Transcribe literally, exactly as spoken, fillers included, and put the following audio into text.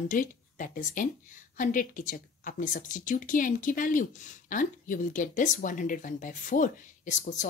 Hundred, that is n. Hundred की जगह आपने substitute किया N की value and you will get this one hundred one by four. इसको।